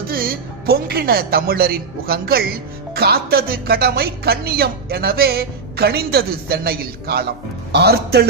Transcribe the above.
பொங்கின தமிழரின் முகங்கள் காத்தது கடமை கண்ணியம் எனவே கனிந்தது சென்னையில் காலம். ஆர்த்தெழு.